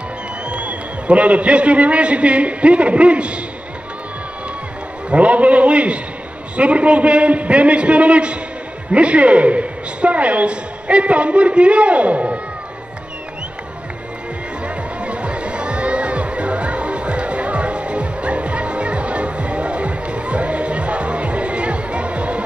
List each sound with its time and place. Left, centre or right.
0.5 s a man's voice: right
5.1 s a woman's voice: right
15.0 s music: right